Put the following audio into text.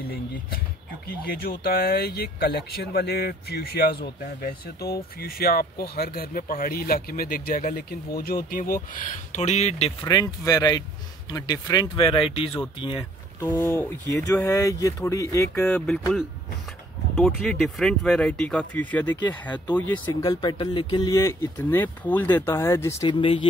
मिलेंगी, क्योंकि ये जो होता है ये कलेक्शन वाले फ्यूशियाज होते हैं। वैसे तो फ्यूशिया आपको हर घर में पहाड़ी इलाके में दिख जाएगा, लेकिन वो जो होती हैं वो थोड़ी डिफरेंट वेराइटीज़ होती हैं। तो ये जो है ये थोड़ी एक बिल्कुल totally different variety का फ्यूशिया। देखिए है तो ये सिंगल पेटल, लेकिन ये इतने फूल देता है जिस टाइम में ये।